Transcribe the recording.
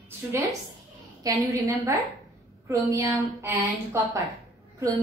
Students, can you remember chromium and copper?